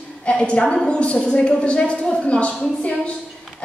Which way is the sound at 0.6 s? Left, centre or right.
Centre.